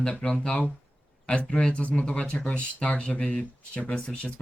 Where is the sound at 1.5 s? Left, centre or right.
Centre.